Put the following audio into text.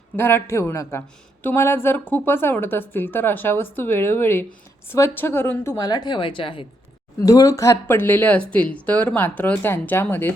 घरात ठेवू नका. तुम्हाला जर खूपच आवडत असतील तर अशा वस्तू वेळोवेळी स्वच्छ करून तुम्हाला ठेवायच्या आहेत. धूळ खात पडलेले असतील तर मात्र त्यांच्यामध्ये.